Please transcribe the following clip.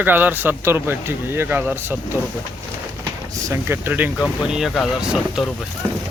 1070 रुपये. ठीक आहे, 1070 रुपये. संकेत ट्रेडिंग कंपनी, 1070 रुपये.